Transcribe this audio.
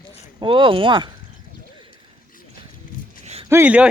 โอ้ งัว เฮ้ย เหลียว